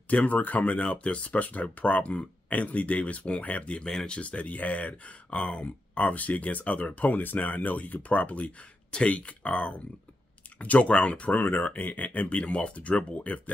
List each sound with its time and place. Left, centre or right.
0.1 s speech: left
11.3 s speech: left
11.8 s speech: left